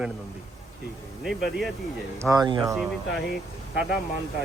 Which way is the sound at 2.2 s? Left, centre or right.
Centre.